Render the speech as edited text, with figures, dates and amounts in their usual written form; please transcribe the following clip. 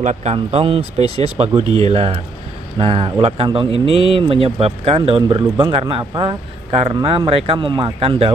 Ulat kantong spesies Pagodiella. Nah, ulat kantong ini menyebabkan daun berlubang karena apa? Karena mereka memakan daun.